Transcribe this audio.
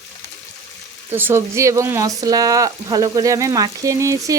তো সবজি এবং মশলা ভালো করে আমি মাখিয়ে নিয়েছি।